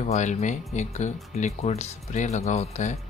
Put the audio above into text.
Vial में एक liquid spray लगा होता है।